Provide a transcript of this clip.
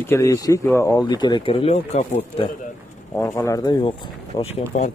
Ikkala eshik va oldi ikkala крыло kapotda. Orqalarida yo'q. Toshkent.